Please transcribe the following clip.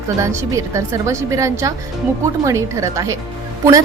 रक्तदान शिबिर तर सर्व शिबिरांच्या मुकुटमणी ठरत आहे. पुण्यात.